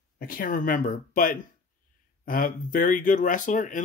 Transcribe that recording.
I can't remember, but very good wrestler. And